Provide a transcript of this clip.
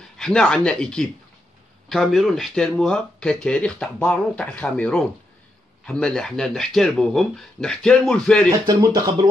حنا عندنا équipe كاميرون نحترموها كتاريخ تاع بالون تاع الكاميرون، حما حنا نحترموهم، نحترموا الفريق. حتى المنتخب.